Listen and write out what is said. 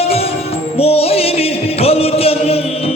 ಮೋಹಿನಿ ಬಲು.